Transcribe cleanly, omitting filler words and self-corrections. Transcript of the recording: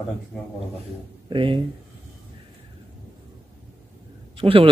가장 중요한 거라 가지고. 네. 송세무.